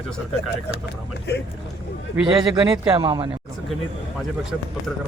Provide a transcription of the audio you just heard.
माझ्यासारखा कार्यकर्ता प्रामाणिकपणे केला. विजयाचे गणित काय मामाने? त्याचं गणित माझ्यापेक्षा पत्रकार.